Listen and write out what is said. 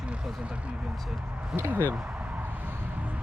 Chodzą tak mniej więcej. Nie wiem.